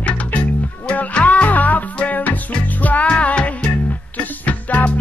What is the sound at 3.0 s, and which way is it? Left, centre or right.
Music, left.